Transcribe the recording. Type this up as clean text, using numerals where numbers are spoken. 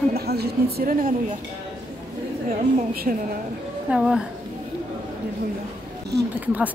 أنا حاجتني تسيراني غنويا. يا عمو مشينا. اوا. ديال هويا. لكن.